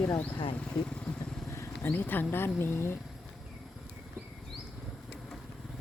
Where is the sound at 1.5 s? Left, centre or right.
Left.